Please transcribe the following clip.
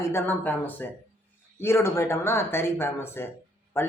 இதெல்லாம் ஃபேமஸ்ஸு. ஈரோடு போயிட்டோம்னா தறி ஃபேமஸ்ஸு.